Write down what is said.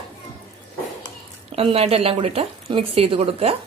നന്നായിട്ടെല്ലാം കൂടിയിട്ട് മിക്സ് ചെയ്ത് കൊടുക്കുക.